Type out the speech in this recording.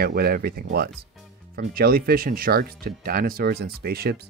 Out what everything was. From jellyfish and sharks to dinosaurs and spaceships,